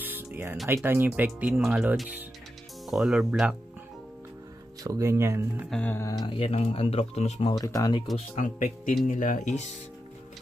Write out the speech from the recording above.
Yan, nakita niyo yung pectin mga lods, color black. So ganyan, yan ang Androctonus mauritanicus. Ang pectin nila is